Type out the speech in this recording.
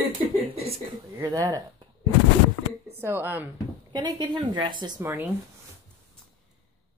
Just clear that up. So, gonna get him dressed this morning.